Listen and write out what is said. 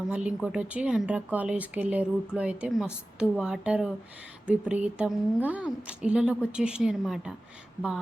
మళ్ళీ ఇంకోటి వచ్చి అనురాగ్ కాలేజ్కి వెళ్ళే రూట్లో అయితే మస్తు వాటర్ విపరీతంగా ఇళ్ళలోకి వచ్చేసినాయి అనమాట.